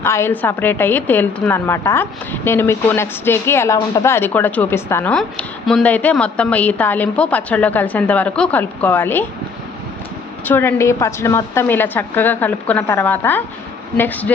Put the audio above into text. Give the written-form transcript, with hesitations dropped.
Oil separate అయ్యి తేలుతుందనమాట. నేను మీకు నెక్స్ట్ డేకి ఎలా ఉంటుందో అది కూడా చూపిస్తాను. ముందైతే మొత్తం ఈ తాలింపు పచ్చడిలో కలిసేంత వరకు కలుపుకోవాలి. చూడండి, పచ్చడి మొత్తం ఇలా చక్కగా కలుపుకున్న తర్వాత నెక్స్ట్ డే.